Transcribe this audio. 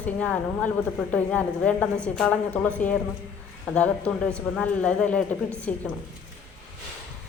ഞാനും അത്ഭുതപ്പെട്ടു. ഞാനിത് വേണ്ടെന്ന് വെച്ച് കളഞ്ഞ തുളസിയായിരുന്നു. അതകത്തുകൊണ്ട് വെച്ചപ്പോൾ നല്ല ഇതെല്ലായിട്ട് പിടിച്ചിരിക്കണം.